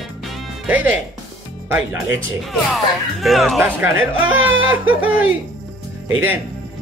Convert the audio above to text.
¡Aiden! ¡Ay, la leche! Pero estás canelo. ¡Ay! ¡Aiden!